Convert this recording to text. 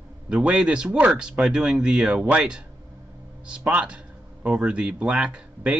The way this works, by doing the white spot over the black base.